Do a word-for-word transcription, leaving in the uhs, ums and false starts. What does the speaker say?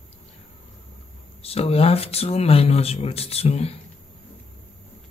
So we have two minus root two.